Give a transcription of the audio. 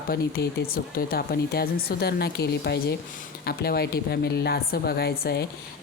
आपण इथे इथे चुकतो आहे, तर आपण इथे अजून सुधारणा केली पाहिजे. आपल्या YT फॅमिलीला असं बघायचं आहे.